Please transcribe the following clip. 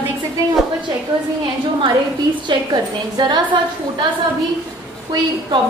देख सकते हैं यहाँ पर चेकर्स ही हैं जो हमारे पीस चेक करते हैं। ज़रा सा छोटा सा भी कोई प्रॉब्लम।